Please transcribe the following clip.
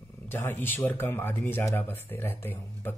जहाँ ईश्वर कम आदमी ज़्यादा बसते रहते हों।